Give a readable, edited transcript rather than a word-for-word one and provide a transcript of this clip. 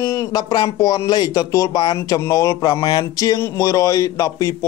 15,000លេខទទួលបានចំណូលប្រមាណជាង112.